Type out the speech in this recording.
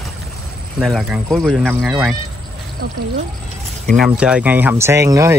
Đây là cần cuối của Dương Năm nha các bạn. Dương Năm chơi ngay hầm sen nữa.